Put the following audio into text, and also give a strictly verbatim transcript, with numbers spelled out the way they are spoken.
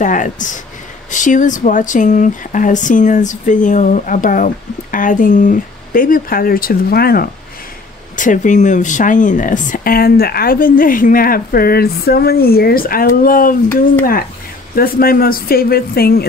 That she was watching uh, Cena's video about adding baby powder to the vinyl to remove shininess, and I've been doing that for so many years. I love doing that. That's my most favorite thing.